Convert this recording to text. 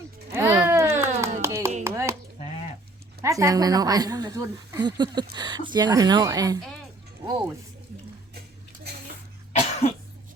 เออ เก่งเว้ย แซ่บ เสียงน้อยๆ เสียงน้อย โอ้ย